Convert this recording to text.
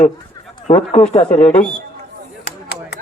उत्कृष्ट असे रेडिंग.